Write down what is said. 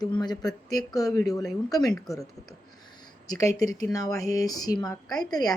येऊन माझ्या प्रत्येक व्हिडिओला येऊन कमेंट करत होतं. जी काहीतरी ती नाव आहे सीमा काहीतरी आहे.